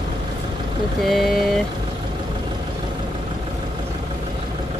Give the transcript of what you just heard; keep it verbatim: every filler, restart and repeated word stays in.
Ok.